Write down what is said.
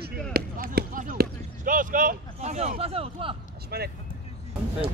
Score, score. 3-0, 3-0, 3.